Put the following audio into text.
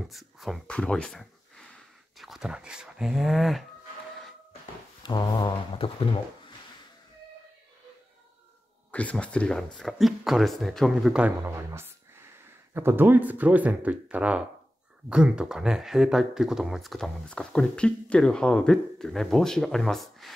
Von Preußen っていうことなんですよね。ああ、またここにもクリスマスツリーがあるんですが、一個ですね、興味深いものがあります。やっぱドイツ、プロイセンといったら、軍とかね、兵隊っていうことを思いつくと思うんですが、ここにピッケルハウベっていうね、帽子があります。